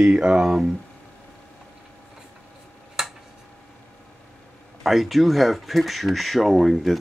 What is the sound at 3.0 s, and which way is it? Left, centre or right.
Tick-tock, centre.